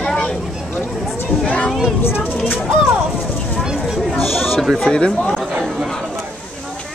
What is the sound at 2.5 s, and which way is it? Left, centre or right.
Speech, centre.